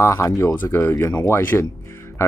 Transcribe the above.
它含有这个远红外线，还